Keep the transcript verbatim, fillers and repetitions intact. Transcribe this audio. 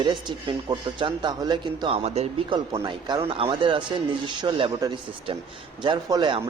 Brace treatment করতে চান, তাহলে কিন্তু আমাদের বিকল্প নাই, কারণ আমাদের আছে নিজস্ব ল্যাবরেটরি সিস্টেম, যার ফলে আমরা।